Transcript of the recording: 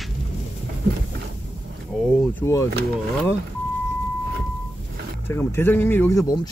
오, 좋아 좋아. 잠깐만, 대장님이 여기서 멈추.